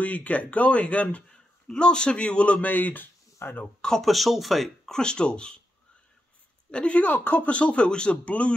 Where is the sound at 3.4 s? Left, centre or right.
Left.